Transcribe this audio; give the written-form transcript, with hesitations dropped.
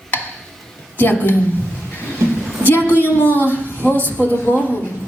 Дякуємо. Дякуємо Господу Богу.